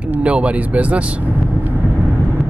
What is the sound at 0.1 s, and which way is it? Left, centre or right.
Speech, right.